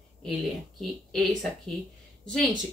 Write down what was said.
Ele aqui, esse aqui. Gente,